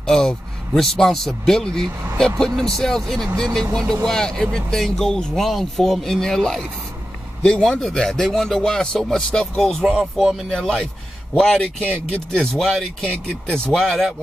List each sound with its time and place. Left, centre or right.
0.0 s speech: centre